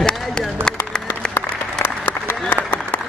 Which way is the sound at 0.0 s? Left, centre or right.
Centre.